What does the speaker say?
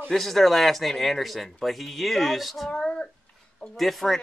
This is their last name, Anderson, but he used different